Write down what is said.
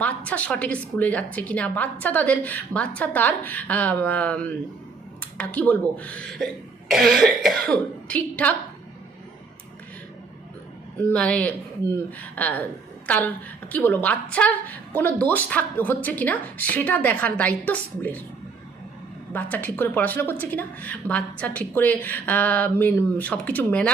বাচ্চা সঠিক স্কুলে যাচ্ছে কি না, বাচ্চা তার কী বলবো, ঠিকঠাক মানে তার কী বলবো, বাচ্চার কোনো দোষ হচ্ছে কি না সেটা দেখার দায়িত্ব স্কুলের। বাচ্চা ঠিক করে পড়াশোনা করছে কি না, বাচ্চা ঠিক করে সব কিছু।